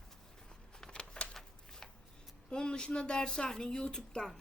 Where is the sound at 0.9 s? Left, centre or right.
Left.